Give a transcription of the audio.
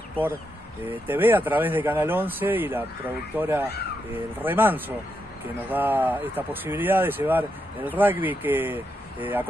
Sport TV a través de Canal 11 y la productora El Remanso, que nos da esta posibilidad de llevar el rugby que a